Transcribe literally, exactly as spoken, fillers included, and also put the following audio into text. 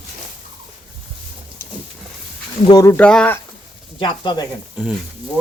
গরুটা জাতটা দেখেন। হুম।